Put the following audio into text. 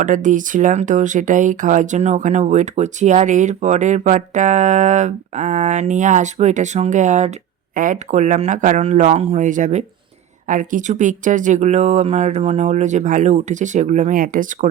Order দিয়েছিলাম, তো সেটাই খাওয়ার জন্য ওখানে ওয়েট করছি। আর এর পরের পার্টটা নিয়ে আসবো, এটার সঙ্গে আর অ্যাড করলাম না, কারণ লং হয়ে যাবে। আর কিছু পিকচার যেগুলো আমার মনে হলো যে ভালো উঠেছে সেগুলো আমি অ্যাটাচ করে।